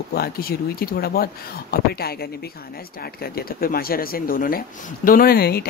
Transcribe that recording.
आके शुरू हुई थी थोड़ा बहुत, और फिर टाइगर ने भी खाना स्टार्ट कर दिया था। फिर माशाल्लाह से इन दोनों ने नहीं।